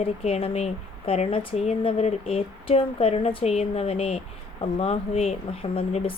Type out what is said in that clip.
സ്വീകരിക്കണമേ. കരുണ ചെയ്യുന്നവരിൽ ഏറ്റവും കരുണ ചെയ്യുന്നവനെ അള്ളാഹുവേ, മുഹമ്മദ് നബി.